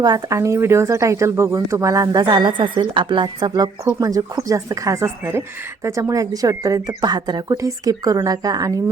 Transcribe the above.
वात आणि व्हिडिओचं टायटल बघून तुम्हाला अंदाज आलाच असेल, आपला आजचा ब्लॉग खूप म्हणजे खूप जास्त खास असणार आहे. त्याच्यामुळे अगदी शेवटपर्यंत पाहत राहा, कुठेही स्किप करू नका. आणि